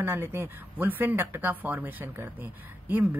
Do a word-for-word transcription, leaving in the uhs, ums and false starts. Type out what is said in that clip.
बना लेते हैं, वुल्फियन डक्ट का फॉर्मेशन करते हैं। ये।